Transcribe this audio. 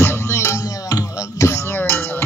They now observe.